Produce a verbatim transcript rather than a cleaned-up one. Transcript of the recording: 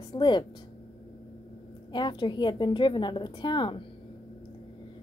Lived after he had been driven out of the town.